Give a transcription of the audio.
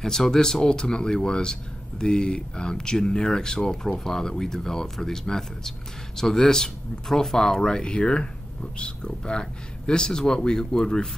And so this ultimately was the generic soil profile that we developed for these methods. So this profile right here, whoops, go back, this is what we would